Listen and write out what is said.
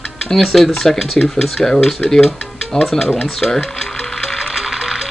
I'm going to save the second two for the Skywars video. Oh, it's another 1 star.